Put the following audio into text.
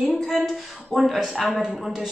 Könnt und euch einmal den Unterschied